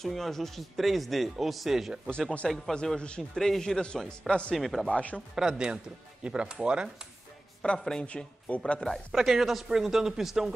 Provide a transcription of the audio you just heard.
Um ajuste 3D, ou seja, você consegue fazer o ajuste em três direções: para cima e para baixo, para dentro e para fora, para frente ou para trás. Para quem já está se perguntando, o pistão